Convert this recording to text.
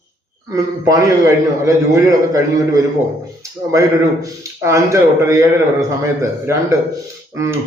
പണിയൊക്കെ കഴിഞ്ഞു അല്ലെങ്കിൽ ജോലികളൊക്കെ കഴിഞ്ഞ് ഇങ്ങോട്ട് വരുമ്പോൾ വൈകിട്ടൊരു 5:30 തൊട്ടൊരു 7:30 വരെ സമയത്ത് രണ്ട്.